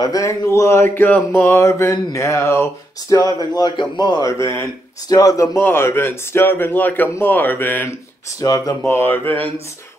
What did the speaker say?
Starving like a Marvin now, starving like a Marvin, starve the Marvin, starving like a Marvin, starve the Marvins.